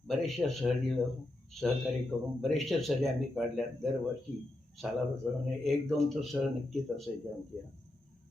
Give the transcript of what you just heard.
बऱ्याचशा सहलीला सहकार्य करून बऱ्याचशा सहली आम्ही काढल्या. दरवर्षी सालाबादप्रमाणे एक दोन तर सहल नक्कीच असायची आमच्या.